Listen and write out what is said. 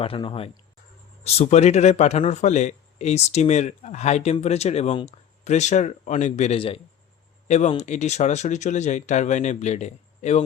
পাঠানো হয়। সুপারহিটারে পাঠানোর ফলে এই স্টিমের হাই টেম্পারেচার এবং প্রেশার অনেক বেড়ে যায় এবং এটি সরাসরি চলে যায় টারবাইনের ব্লেডে এবং